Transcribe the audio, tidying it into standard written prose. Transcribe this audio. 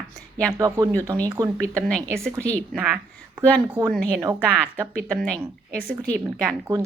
อย่างตัวคุณอยู่ตรงนี้คุณปิดตำแหน่ง Executive นะคะ เพื่อนคุณเห็นโอกาสก็ปิดตำแหน่ง Executive เหมือนกันคุณ